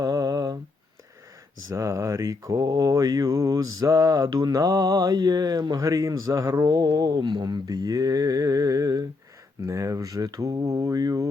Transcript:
За рікою, за Дунаєм грім за громом б'є, невже тую